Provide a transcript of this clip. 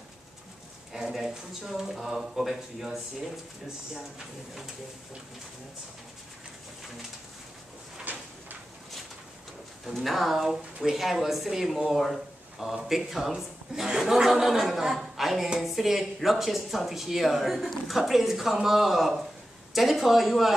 And then could you go back to your seat? Yes. Yeah. Okay. And now we have three more victims. No. I mean three lucky stunt here. Please come up. Jennifer, you are.